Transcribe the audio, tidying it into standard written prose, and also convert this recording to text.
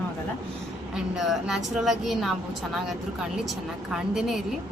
ಆಗಲ್ಲ. ಆ್ಯಂಡ್ ನ್ಯಾಚುರಲಾಗಿ ನಾವು ಚೆನ್ನಾಗಾದರೂ ಕಾಣಲಿ, ಚೆನ್ನಾಗಿ ಕಾಣ್ದೇ ಇರಲಿ.